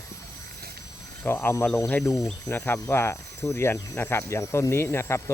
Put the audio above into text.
ก็เอามาลงให้ดูนะครับว่าทุเรียนนะครับอย่างต้นนี้นะครับ